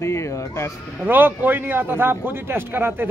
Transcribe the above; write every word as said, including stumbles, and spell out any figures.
Test? रोग कोई नहीं आता था, आप खुद ही टेस्ट कराते थे।